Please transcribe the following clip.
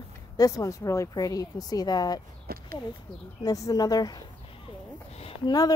This one's really pretty. You can see that. That is pretty. And this is another